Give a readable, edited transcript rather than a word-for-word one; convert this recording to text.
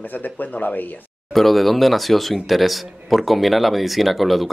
Meses después no la veías. Pero ¿de dónde nació su interés por combinar la medicina con la educación?